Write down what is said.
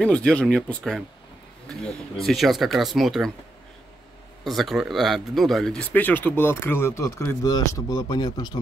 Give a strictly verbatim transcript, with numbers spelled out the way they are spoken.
Минус держим, не отпускаем. Сейчас как раз смотрим. Закрой. А, ну да, или диспетчер, чтобы было открыл, открыть, да, чтобы было понятно, что.